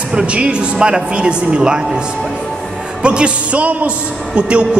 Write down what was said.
Prodígios, maravilhas e milagres, Pai, porque somos o Teu